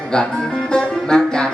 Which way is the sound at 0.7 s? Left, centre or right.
Centre.